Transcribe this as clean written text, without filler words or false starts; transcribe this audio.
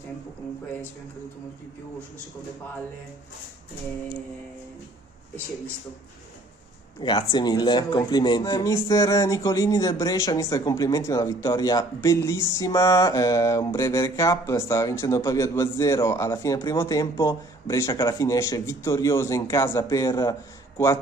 Tempo comunque ci abbiamo creduto molto di più sulle seconde palle e si è visto. Grazie mille, complimenti. Mister Nicolini del Brescia, mister, complimenti, una vittoria bellissima, un breve recap, stava vincendo Pavia 2-0 alla fine del primo tempo, Brescia che alla fine esce vittorioso in casa per